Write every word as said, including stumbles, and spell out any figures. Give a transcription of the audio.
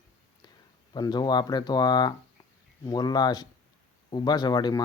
પણ જો આપણે તો આ મોરલા ઊભા છે વાડીમાં.